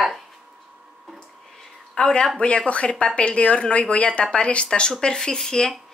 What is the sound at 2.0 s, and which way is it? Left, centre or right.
A woman's voice, left.